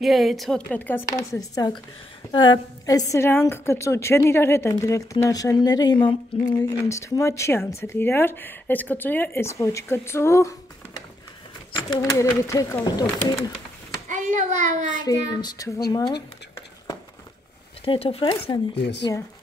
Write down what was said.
Yeah, it's hot, պետք է սպասես, ծակ։ Այս սրանք կծու չեն, իրար հետ են դրել տնաշենները, հիմա ինձ թվում է չի անցել իրար։ Այս կծու է, այս ոչ կծու։ Ստեղ երևի թե կարտոֆիլ ֆրի ինձ թվում է։ Potato fries, honey? Yes. Yeah.